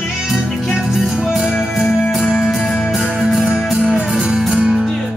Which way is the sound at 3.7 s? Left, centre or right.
Centre.